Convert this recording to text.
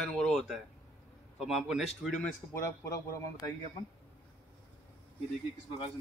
वो होता है। तो हम आपको नेक्स्ट वीडियो में इसका पूरा पूरा पूरा बताएंगे अपन। ये देखिए किस प्रकार से।